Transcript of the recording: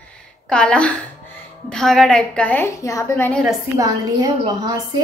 काला धागा टाइप का है, यहाँ पे मैंने रस्सी बांध ली है वहाँ से।